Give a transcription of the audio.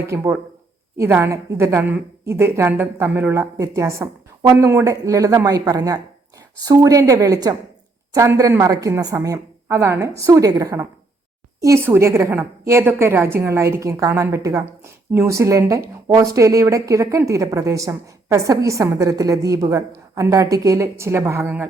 ക്കുമ്പോൾ ഇതാണ് ഇത് രണ്ടും തമ്മിലുള്ള വ്യത്യാസം. ഒന്നും കൂടെ ലളിതമായി പറഞ്ഞാൽ, സൂര്യന്റെ വെളിച്ചം ചന്ദ്രൻ മറയ്ക്കുന്ന സമയം, അതാണ് സൂര്യഗ്രഹണം. ഈ സൂര്യഗ്രഹണം ഏതൊക്കെ രാജ്യങ്ങളിലായിരിക്കും കാണാൻ പറ്റുക? ന്യൂസിലൻഡ്, ഓസ്ട്രേലിയയുടെ കിഴക്കൻ തീരപ്രദേശം, പസഫിക് സമുദ്രത്തിലെ ദ്വീപുകൾ, അന്റാർട്ടിക്കയിലെ ചില ഭാഗങ്ങൾ.